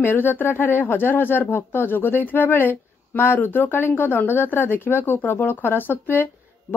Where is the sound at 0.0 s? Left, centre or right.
Left.